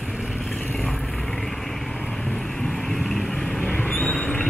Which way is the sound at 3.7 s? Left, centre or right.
Left.